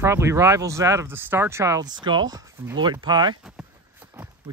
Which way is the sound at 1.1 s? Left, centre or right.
Right.